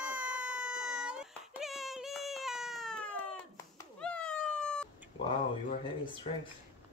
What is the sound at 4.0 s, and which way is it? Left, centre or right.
Cat, centre.